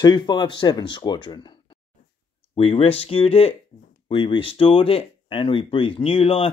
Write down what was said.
257 Squadron. We rescued it, we restored it, and we breathed new life.